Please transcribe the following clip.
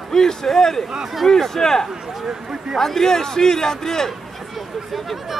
Выше, Эрик! Выше! Андрей, шире, Андрей!